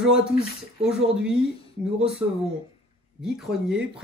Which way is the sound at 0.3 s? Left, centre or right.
Left.